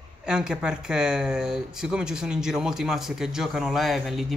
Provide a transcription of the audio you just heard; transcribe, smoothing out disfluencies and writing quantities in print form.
E anche perché, siccome ci sono in giro molti mazzi che giocano la Evenly di